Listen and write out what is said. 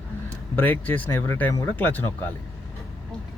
Break చేసిన every time కూడా clutch నొక్కాలి. Okay.